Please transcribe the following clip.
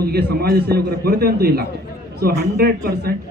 ಸಮಾಜ ಸೇವಕರ ಕೊರತೆ ಅಂತೂ ಇಲ್ಲ. ಸೊ 100%.